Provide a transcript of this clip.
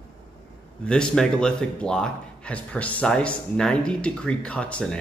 This megalithic block has precise 90-degree cuts in it.